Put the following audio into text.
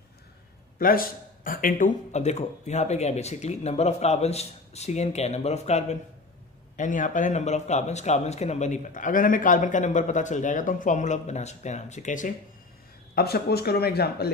Plus into, अब देखो यहाँ पे क्या है basically number of carbon, Cn क्या है number of carbon, and यहाँ पर है number of carbon, carbon के नंबर नहीं पता। अगर हमें कार्बन का नंबर पता चल जाएगा तो हम फॉर्मूला बना सकते हैं आराम से। कैसे? अब सपोज करो मैं एग्जांपल।